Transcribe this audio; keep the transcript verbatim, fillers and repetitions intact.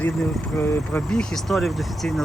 Рідний пробіг, історія від офіційного.